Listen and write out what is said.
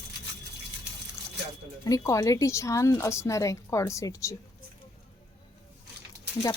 चार कलर. आणि क्वालिटी छान असणार आहे कॉडसेटची, म्हणजे.